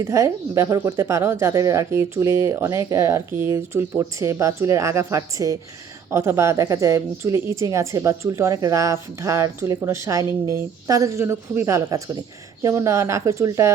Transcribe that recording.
নির্দ্বিধায় ব্যবহার করতে পারো। যাদের আর কি চুলে অনেক আর কি চুল পড়ছে বা চুলের আগা ফাটছে, অথবা দেখা যায় চুলে ইচিং আছে বা চুলটা অনেক রাফ ধার, চুলে কোনো শাইনিং নেই, তাদের জন্য খুবই ভালো কাজ করে। যেমন নাকের চুলটা।